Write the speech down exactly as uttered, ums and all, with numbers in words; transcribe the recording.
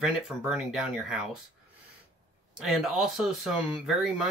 Prevent it from burning down your house. And also some very minor